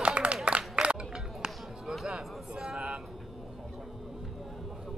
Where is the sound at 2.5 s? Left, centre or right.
Centre.